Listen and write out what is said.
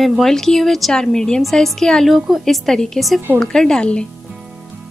Boil किए हुए 4 medium size के आलूओं को इस तरीके से फोड़कर डाल लें।